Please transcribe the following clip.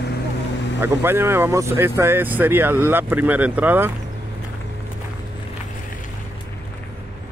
Acompáñame, vamos, esta sería la primera entrada.